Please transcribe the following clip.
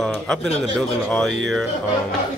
I've been in the building all year.